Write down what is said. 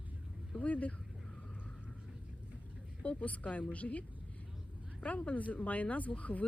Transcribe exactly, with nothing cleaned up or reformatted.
Видих. Опускаємо живіт. Вправа має назву хвилі.